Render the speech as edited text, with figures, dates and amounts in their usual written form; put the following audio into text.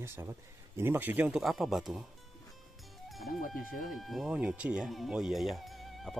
Ya sahabat, ini maksudnya untuk apa batu? Kadang buat nyeuseuh itu. Oh, nyuci ya. Oh iya ya. Apa?